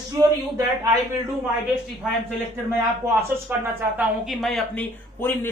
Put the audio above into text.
Assure you that I will do my best if I am selected. मैं आपको आश्वस्त करना चाहता हूं कि मैं अपनी पूरी।